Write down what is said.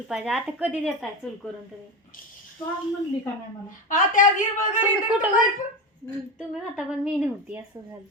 पाहिजे. आता कधी देताय चूल करून तुम्ही? तू आज म्हणली का नाही मला? हा, त्या हिरवं घरी. तुम्ही कुठं तुम्ही होता पण मी नव्हती, असं झालं.